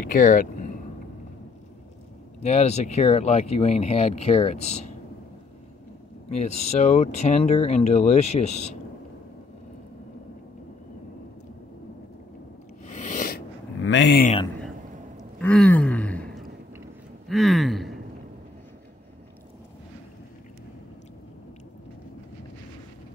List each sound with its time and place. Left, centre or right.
0.0 s speech: left
2.4 s speech: left
6.3 s speech: left
12.9 s sneeze: left
13.7 s speech: left
15.1 s gasp: centre
17.3 s a sound: centre